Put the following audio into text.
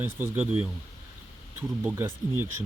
Państwo zgadują. Turbo Gas Injection.